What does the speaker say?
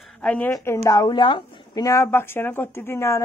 അതിന് ഉണ്ടാവില്ല. പിന്നെ ഭക്ഷണം കൊത്തി തിന്നാൻ.